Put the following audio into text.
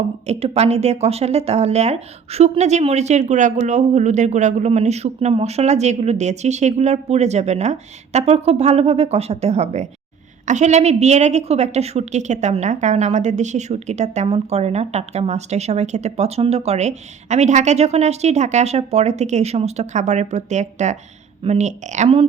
একটু পানি দিয়ে কষালে তাহলে আর শুকনো যে মরিচের গুঁড়াগুলো, হলুদের গুঁড়াগুলো, মানে শুকনো মশলা যেগুলো দিয়েছি সেগুলো আর পুড়ে যাবে না। তারপর খুব ভালোভাবে কষাতে হবে। আসলে আমি বিয়ের আগে খুব একটা শুটকি খেতাম না, কারণ আমাদের দেশে শুটকিটা তেমন করে না, টাটকা মাছটাই সবাই খেতে পছন্দ করে। আমি ঢাকায় যখন আসছি, ঢাকায় আসার পরে থেকে এই সমস্ত খাবারের প্রতি একটা মানে এমন।